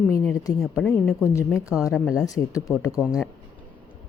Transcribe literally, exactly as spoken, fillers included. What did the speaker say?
மீன் எடுத்தீங்க அப்படின்னா இன்னும் கொஞ்சமே காரமெல்லாம் சேர்த்து போட்டுக்கோங்க.